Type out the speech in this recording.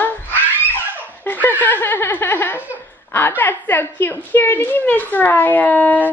Oh, that's so cute. Kira, did you miss Raya?